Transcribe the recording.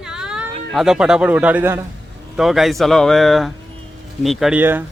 હા, તો ફટાફટ ઉઠાડી દે. તો ગાઈસ, ચલો હવે નીકળીએ.